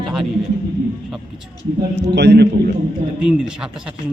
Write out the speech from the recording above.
হারিয়ে যাবে সব কিছু। কয়দিনের প্রোগ্রাম? 3 দিন, 27, 28।